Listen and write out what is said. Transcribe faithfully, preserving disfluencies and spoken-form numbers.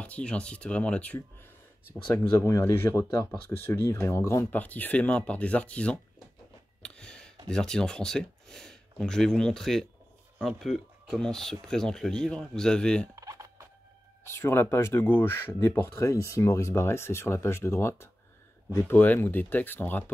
J'insiste vraiment là-dessus. C'est pour ça que nous avons eu un léger retard, parce que ce livre est en grande partie fait main par des artisans, des artisans français. Donc je vais vous montrer un peu comment se présente le livre. Vous avez sur la page de gauche des portraits, ici Maurice Barrès, et sur la page de droite des poèmes ou des textes en rapport.